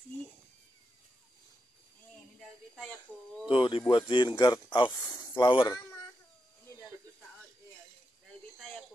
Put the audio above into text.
Ini dari Bita ya, Pu. Tuh dibuatin guard of flower. Ini dari Bita, oh, iya, ini dari Bita ya, Pu.